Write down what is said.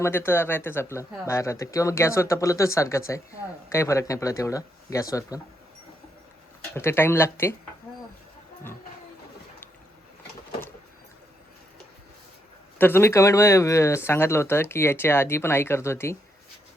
मध्ये तर राहतेच आपलं, बाहेर राहतं किंवा मग गॅसवर तपवलं तर सारखंच आहे, काही फरक नाही पडत एवढं गॅसवर पण, फक्त टाईम लागते. तर तुम्ही कमेंटमध्ये सांगितलं होतं की याच्या आधी पण आई करत होती.